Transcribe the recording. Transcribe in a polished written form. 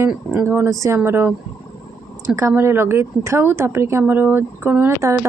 କୌଣସି ଆମର କାମରେ ଲଗେଇଥାଉ। ତାପରେ କି ଆମର କ'ଣ ହୁଏ ତାର।